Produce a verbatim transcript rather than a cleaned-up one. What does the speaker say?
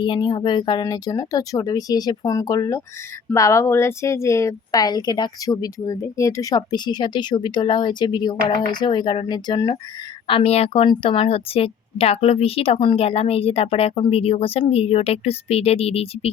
বিরিয়ানি হবে ওই কারণের জন্য। তো ছোটো পিসি এসে ফোন করলো, বাবা বলেছে যে পায়েলকে ডাক, ছবি তুলবে। যেহেতু সব পিসির সাথেই ছবি তোলা হয়েছে, ভিডিও করা হয়েছে, ওই কারণের জন্য আমি এখন তোমার হচ্ছে ডাকলো পিসি, তখন গেলাম। এই যে তারপরে এখন ভিডিও করছিলাম, ভিডিওটা একটু স্পিডে দিয়ে দিয়েছি।